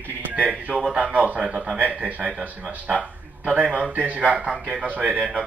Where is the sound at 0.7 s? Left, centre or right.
Centre.